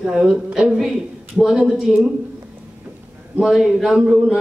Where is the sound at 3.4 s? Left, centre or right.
Centre.